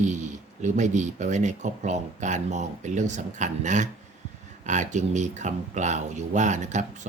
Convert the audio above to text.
หรือไม่ดีไปไว้ในครอบครองการมองเป็นเรื่องสำคัญนะ จึงมีคำกล่าวอยู่ว่านะครับ